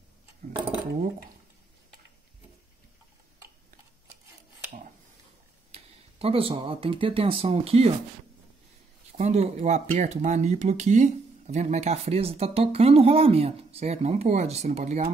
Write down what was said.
Um pouco. Ó. Então, pessoal, ó, tem que ter atenção aqui, ó, que quando eu aperto o manípulo aqui, tá vendo como é que a fresa tá tocando o rolamento, certo? Não pode, você não pode ligar a